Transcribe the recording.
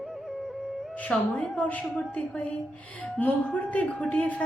সময়ের বশবর্তী হয়ে মুহূর্তে ঘটিয়ে।